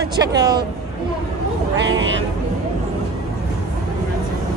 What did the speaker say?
Check out Ram.